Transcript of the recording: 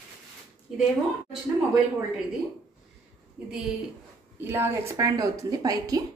ఇదేమో వచ్చిన mobile holder. ఇది ఇలాగ ఎక్స్పాండ్ అవుతుంది పైకి.